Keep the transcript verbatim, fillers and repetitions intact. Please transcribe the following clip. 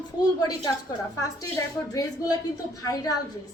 Full body কাজ করা। ফার্স্টে দেখো, ড্রেসগুলো কিন্তু ভাইরাল ড্রেস।